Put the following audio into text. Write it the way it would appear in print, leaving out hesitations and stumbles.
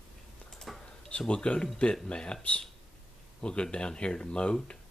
So we'll go to bitmaps. We'll go down here to mode.